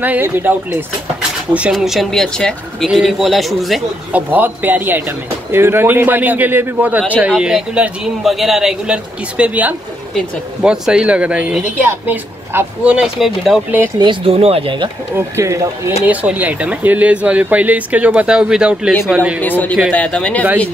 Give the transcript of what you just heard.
ना ये without less है, कुशन वुशन भी अच्छा है। ये ग्रिप वाला शूज है और बहुत प्यारी आइटम है। ये रनिंग बनिंग के लिए भी बहुत अच्छा है। ये रेगुलर जिम वगैरह रेगुलर किस पे भी आप पहन सकते हैं। बहुत सही लग रहा है ये। देखिए आपको ना इसमें without less, less दोनों आ जाएगा। ओके, ये लेस वाली आइटम है। ये लेस वाली, पहले इसके जो बताया विदाउट लेस वाली बताया था मैंने।